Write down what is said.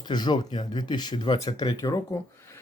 Жовтня 2023 року.